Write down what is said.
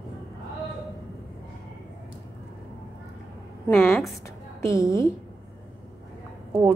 Next T O.